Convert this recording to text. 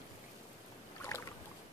(no speech)